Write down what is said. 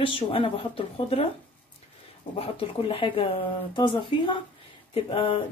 وأنا بحط الخضرة وبحط لكل حاجة طازة فيها تبقى.